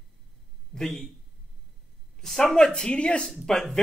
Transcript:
The somewhat tedious but